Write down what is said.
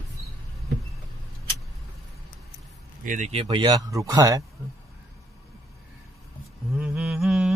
ये देखिए भैया रुका है।